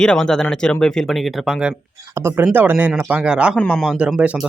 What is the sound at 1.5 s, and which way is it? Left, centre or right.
Speech, centre.